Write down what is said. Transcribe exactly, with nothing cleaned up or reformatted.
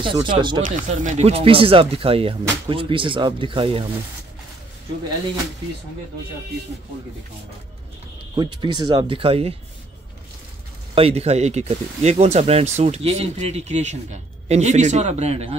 Suits का stock sir मैं कुछ पीसेस आप दिखाइए हमें, कुछ पीसेस आप दिखाइए हमें। जो भी एलिगेंट पीस होंगे, दो चार पीस मैं खोल के दिखाऊंगा। कुछ पीसेस आप दिखाइए भाई, दिखाइए एक एक करके। ये कौन सा ब्रांड सूट? ये इन्फिनिटी क्रिएशन का है। ये भी सारा ब्रांड है। हाँ।